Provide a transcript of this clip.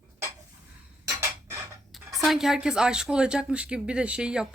Sanki herkes aşık olacakmış gibi bir de şeyi yap.